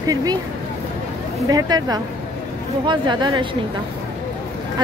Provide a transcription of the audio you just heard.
फिर भी बेहतर था, बहुत ज़्यादा रश नहीं था।